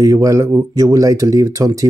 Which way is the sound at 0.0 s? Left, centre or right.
Right.